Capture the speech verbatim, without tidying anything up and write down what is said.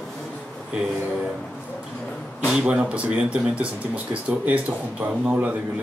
Eh, y bueno, pues evidentemente sentimos que esto, esto junto a una ola de violencia.